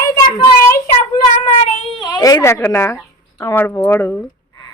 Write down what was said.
এই দেখো না আমার বড়।